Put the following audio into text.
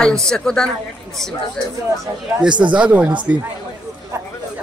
Se ko da, mislim, Jeste zadovoljni s tim?